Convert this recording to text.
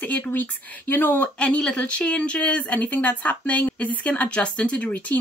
To 8 weeks, you know, any little changes, anything that's happening, is the skin adjusting to the routine?